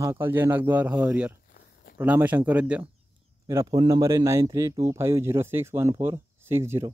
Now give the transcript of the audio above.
महाकाल, जय नागद्वार, हरिहर। प्रणाम है शंकरोद्य। मेरा फ़ोन नंबर है 9325061460।